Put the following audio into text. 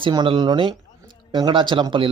మండలంలోని వెంకటాచలంపల్లి.